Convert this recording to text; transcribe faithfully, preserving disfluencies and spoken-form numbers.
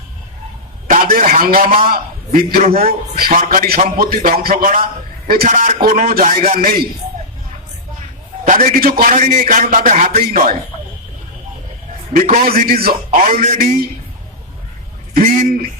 তাদের হাঙ্গামা, বিদ্রোহ, সরকারি সম্পত্তি ধ্বংস করা, এছাড়া আর কোনো জায়গা নেই। তাদের কিছু করারই নেই, কারণ তাদের হাতেই নয়, because it is already been.